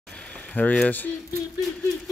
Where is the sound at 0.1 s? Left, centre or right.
Left.